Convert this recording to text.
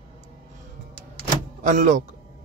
Unlock.